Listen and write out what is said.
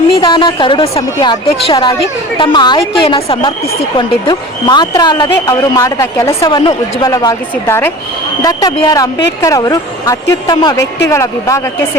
ಸಂವಿಧಾನ ಕರಡು ಸಮಿತಿಯ ಅಧ್ಯಕ್ಷರಾಗಿ ತಮ್ಮ ಆಯ್ಕೆಯನ್ನು ಸಮರ್ಥಿಸಿಕೊಂಡಿದ್ದು ಮಾತ್ರ ಅಲ್ಲದೆ ಅವರು ಮಾಡಿದ ಕೆಲಸವನ್ನು ಉಜ್ವಲವಾಗಿಸಿದ್ದಾರೆ. Doctor BR Ambedkar ಅವರು ಅತ್ಯುತ್ತಮ ವ್ಯಕ್ತಿಗಳ ವಿಭಾಗಕ್ಕೆ.